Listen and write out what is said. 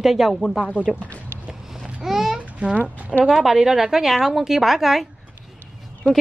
Trái dâu của người ta cô chú. Đó, đâu có bà đi đâu rồi, có nhà không? Con kêu bà coi. Con.